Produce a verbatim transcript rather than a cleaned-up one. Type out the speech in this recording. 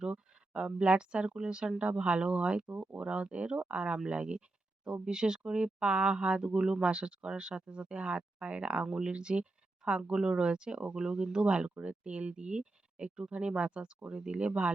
Blood সার্কুলেশনটা ভালো হয়, তো ওরা ওদেরও আরাম লাগে। তো বিশেষ করে পা হাতগুলো মাসাজ করার সাথে সাথে হাত পায়ের আঙুলের যে ফাঁকগুলো রয়েছে ওগুলো কিন্তু ভালো করে তেল দিয়ে একটুখানি মাসাজ করে দিলে ভালো।